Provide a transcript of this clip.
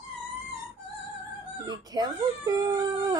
Be careful, girl.